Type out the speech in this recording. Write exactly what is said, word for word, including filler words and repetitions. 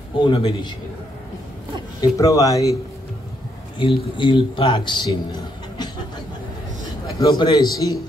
Una medicina. E provai il, il Paxin. Lo presi.